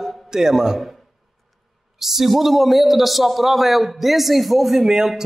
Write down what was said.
Tema. Segundo momento da sua prova é o desenvolvimento.